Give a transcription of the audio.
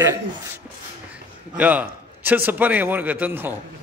야, 첫 스파링 해보니까 어떻노?